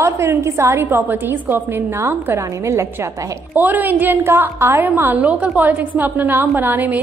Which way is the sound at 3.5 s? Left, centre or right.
Right.